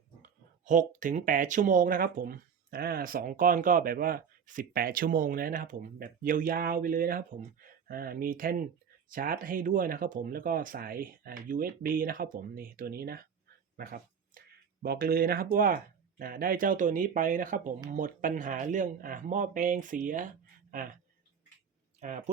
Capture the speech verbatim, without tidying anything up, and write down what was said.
หกถึงแปด ชั่วโมงนะครับผมอ่าสองก้อนก็แบบว่า สิบแปด ชั่วโมงแล้วนะครับผมแบบยาวๆไปเลยนะครับผมอ่ามีแท่นชาร์จให้ด้วยนะครับผมแล้วก็สายอ่า USB นะครับผมนี่ตัวนี้นะ นะครับ บอกเลยนะครับว่าอ่าได้เจ้าตัวนี้ไปนะครับผมหมดปัญหาเรื่องอ่าหม้อแปลงเสียอ่า อ่า